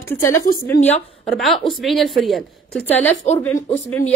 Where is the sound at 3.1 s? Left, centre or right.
Left.